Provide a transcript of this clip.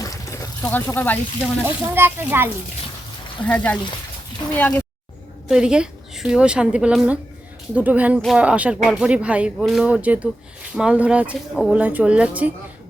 সকাল সকাল বাড়ি এসে যখন এর সঙ্গে একটা জালি। হ্যাঁ জালি, তুমি আগে। তো এদিকে শুয়েও শান্তি পেলাম না। দুটো ভ্যান আসার পরপরই ভাই বললো, যেহেতু মাল ধরা আছে, ও বললো আমি চলে যাচ্ছি।